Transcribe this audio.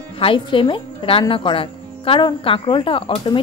High ফ্লেমে রান্না করার, কারণ কাঁকরোলটা।